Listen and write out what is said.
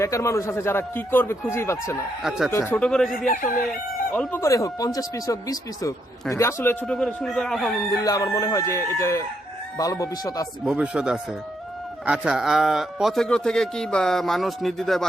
বেকার মানুষ আছে যারা কি করবে খুঁজেই পাচ্ছে না। তো ছোট করে যদি আসলে অল্প করে হোক, 50 পিস হোক, 20 পিস হোক, যদি আসলে ছোট করে শুরু করে, আলহামদুলিল্লাহ আমার মনে হয় যে এটা ভালো ভবিষ্যৎ আছে। ভবিষ্যৎ আছে। আচ্ছা, পথ এগ্রো থেকে কি মানুষ নির্দ্বিধায়?